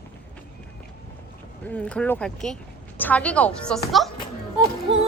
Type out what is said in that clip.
응, 글로 갈게. 자리가 없었어?